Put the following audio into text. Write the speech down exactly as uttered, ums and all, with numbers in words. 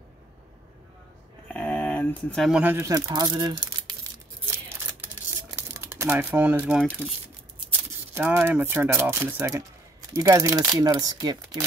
And since I'm one hundred percent positive my phone is going to die, I'm gonna turn that off in a second. You guys are gonna see another skip. Give